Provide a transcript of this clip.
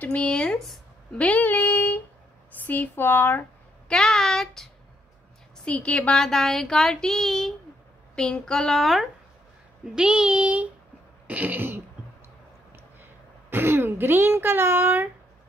Means बिल्ली। C for cat. C के बाद आएगा D, pink colour D. Green colour.